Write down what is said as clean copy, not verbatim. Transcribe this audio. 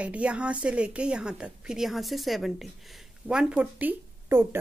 यहाँ से लेके यहाँ तक, फिर यहाँ से 70, 140 टोटल।